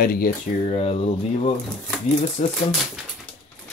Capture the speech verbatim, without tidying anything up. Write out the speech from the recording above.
You get your uh, little Vivo Viva system.